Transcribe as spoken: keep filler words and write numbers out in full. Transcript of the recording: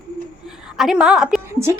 আরে মা, আপনি যে।